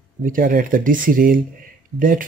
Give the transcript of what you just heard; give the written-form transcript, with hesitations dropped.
which are at the DC rail, that